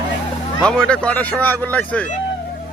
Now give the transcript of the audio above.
মামু, এটা কটার সময় আগুন লাগছে?